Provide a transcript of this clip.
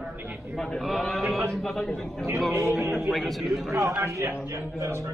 Go Regulus into the